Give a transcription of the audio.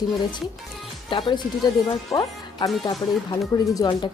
মেরেছি। তারপরে সিটিটা দেওয়ার পর আমি তারপরে এই ভালো করে যে জলটাকে।